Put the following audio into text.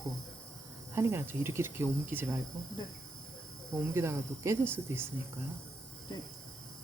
하는 게 낫죠. 이렇게 이렇게 옮기지 말고. 네. 뭐 옮기다가 또 깨질 수도 있으니까요. 네.